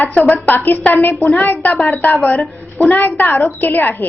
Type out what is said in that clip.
त्याचसोबत पाकिस्तानने पुन्हा एकदा भारतावर पुन्हा एकदा आरोप केले आहेत.